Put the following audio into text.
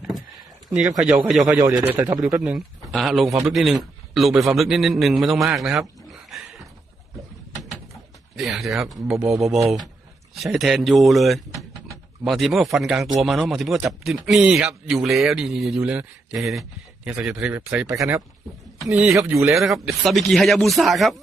นี่ครับเขย่าเขย่าเขย่าเดี๋ยวแต่ทำไปดูแป๊บนึงลงความลึกนิดนึงลงไปความลึกนิดนึงไม่ต้องมากนะครับ เดี๋ยวครับเบาๆเบาๆใช้แทนโยเลย บางทีมันก็ฟันกลางตัวมาเนาะบางทีมันก็จับที่นี่ครับอยู่แล้วนี่อยู่แล้วเดี๋ยวใส่ไปกันครับ นี่ครับอยู่แล้วนะครับซาบิกิฮายาบุสะครับ